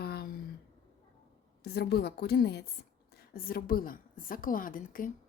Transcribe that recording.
Зробила корінець, зробила закладинки.